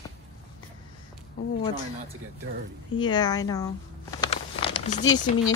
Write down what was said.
Вот. Trying not to get dirty. Yeah, I know. Здесь у меня.